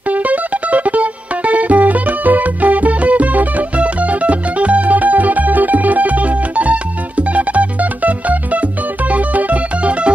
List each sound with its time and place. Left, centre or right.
0.1 s music: right